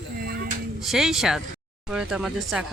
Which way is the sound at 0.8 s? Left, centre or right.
Centre.